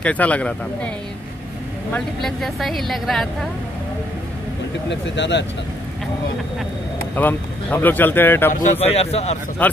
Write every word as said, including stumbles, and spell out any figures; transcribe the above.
कैसा लग रहा था? नहीं, मल्टीप्लेक्स जैसा ही लग रहा था। मल्टीप्लेक्स से ज़्यादा अच्छा था। अब हम हम लोग चलते हैं डब्बू। भाई, अरशद।